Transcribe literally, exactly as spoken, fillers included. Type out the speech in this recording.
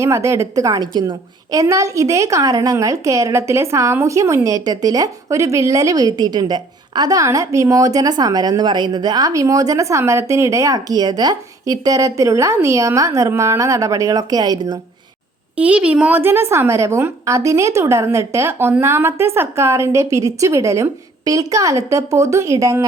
അത് എടുത്തു കാണിക്കുന്നു. എന്നാൽ ഇതേ കാരണങ്ങൾ കേരളത്തിലെ സാമൂഹ്യ മുന്നേറ്റത്തിൽ ഒരു വിള്ളൽ വീഴ്ത്തിയിട്ടുണ്ട്. അതാണ് വിമോചന സമരം എന്ന് പറയുന്നത്. ആ വിമോചന സമരത്തിനിടയാക്കിയത് ഇത്തരത്തിലുള്ള നിയമ നിർമ്മാണ നടപടികളൊക്കെ ആയിരുന്നു. ഈ വിമോചന സമരവും അതിനെ തുടർന്നിട്ട് ഒന്നാമത്തെ സർക്കാരിന്റെ പിരിച്ചുവിടലും പിൽക്കാലത്ത് പൊതു ഇടങ്ങൾ.